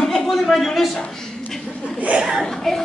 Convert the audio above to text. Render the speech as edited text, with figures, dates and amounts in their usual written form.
Un poco de mayonesa.